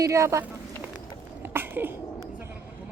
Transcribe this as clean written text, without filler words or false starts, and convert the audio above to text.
이리 와봐.